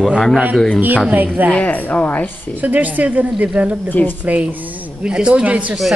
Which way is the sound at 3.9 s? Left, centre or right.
Left.